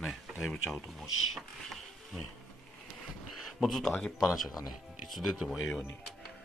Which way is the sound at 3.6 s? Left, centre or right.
Centre.